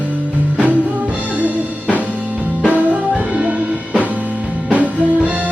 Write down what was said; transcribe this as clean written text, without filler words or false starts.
강물을 떠올려.